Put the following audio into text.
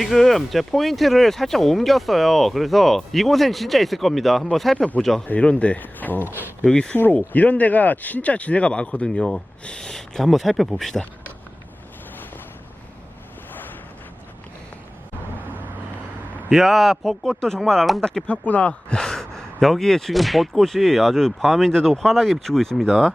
지금 제 포인트를 살짝 옮겼어요. 그래서 이곳엔 진짜 있을 겁니다. 한번 살펴보죠. 이런데 여기 수로 이런 데가 진짜 지네가 많거든요. 자, 한번 살펴봅시다. 이야, 벚꽃도 정말 아름답게 폈구나. 여기에 지금 벚꽃이 아주 밤인데도 환하게 비치고 있습니다.